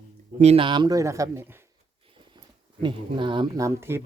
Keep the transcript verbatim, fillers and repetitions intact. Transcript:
มีน้ำด้วยนะครับเนี่ย นี่น้ำน้ำทิพย์